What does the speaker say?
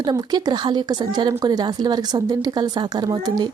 ముఖ్య గ్రహాల యొక్క సంచారం కొన్ని రాశుల వారికి సొంతింటి కల సాకారం అవుతుంది.